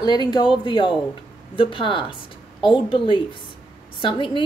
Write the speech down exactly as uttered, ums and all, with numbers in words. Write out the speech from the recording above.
Letting go of the old, the past, old beliefs. Something needs